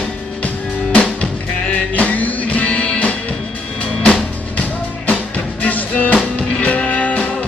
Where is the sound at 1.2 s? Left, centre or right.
Left.